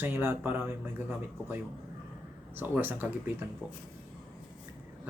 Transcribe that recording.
Sa inyo lahat para may magagamit po kayo sa oras ng kagipitan po.